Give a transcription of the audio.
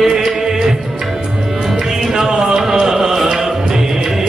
बिना।